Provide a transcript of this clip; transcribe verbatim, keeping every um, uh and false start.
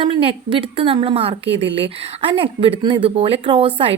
നമ്മൾ neck width നമ്മൾ mark ചെയ്തില്ലേ, ആ നെക്ക് വിഡ്ത്തിന് ഇതുപോലെ ക്രോസ് ആയിട്ട്.